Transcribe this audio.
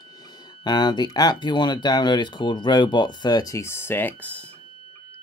And the app you want to download is called Robot 36.